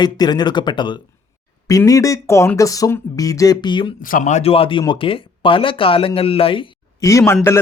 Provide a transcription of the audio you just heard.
തിരഞ്ഞെടുക്കപ്പെട്ടത്. പിന്നീട് കോൺഗ്രസും BJPയും സമാജ്വാദിയുമൊക്കെ പല കാലങ്ങളിലായി ഈ മണ്ഡലത്തിൽ.